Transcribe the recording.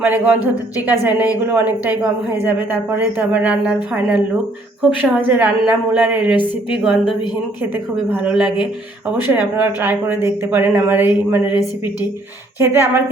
মানে গন্ধ টিকা যায় না, এগুলো অনেকটাই কম হয়ে যাবে। তারপরে তো আমার রান্নার ফাইনাল লুক। খুব সহজে রান্না মূলার এই রেসিপি গন্ধবিহীন, খেতে খুবই ভালো লাগে। অবশ্যই আপনারা ট্রাই করে দেখতে পারেন আমার এই মানে রেসিপিটি খেতে আমার।